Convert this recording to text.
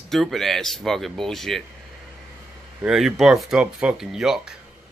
Stupid ass fucking bullshit. Yeah, you barfed up fucking yuck.